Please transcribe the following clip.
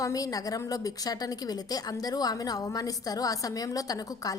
నగరంలో భిక్షాటనకి వెళితే అందరూ ఆమెను అవమానిస్తారు. ఆ సమయంలో తనకు